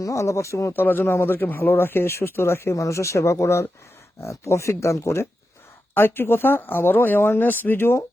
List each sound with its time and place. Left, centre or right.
0.0 s speech: left
0.7 s speech: left
2.7 s speech: left
5.9 s speech: left